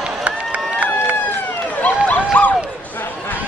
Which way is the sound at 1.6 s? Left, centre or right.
Left.